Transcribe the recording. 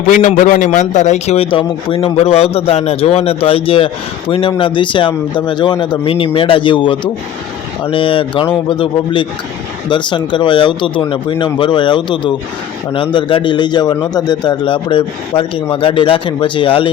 પૂનમ ભરવાની માનતા રાખી હોય તો અમુક પૂનમ ભરવા આવતા હતા. અને જુઓ ને તો આજે પૂનમના દિવસે આમ તમે જુઓ ને તો મિની મેળા જેવું હતું અને ઘણું બધું પબ્લિક દર્શન કરવા આવતું હતું ને પૂનમ ભરવા આવતું હતું. અને અંદર ગાડી લઈ જવા નહોતા દેતા, એટલે આપણે પાર્કિંગમાં ગાડી રાખીને પછી હાલી.